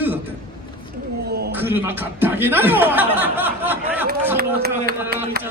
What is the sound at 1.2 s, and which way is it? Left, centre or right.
Speech, right.